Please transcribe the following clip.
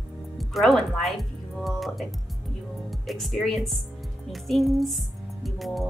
Grow in life. You will experience new things. You will